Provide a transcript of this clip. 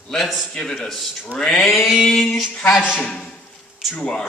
Let's give it a strange passion to our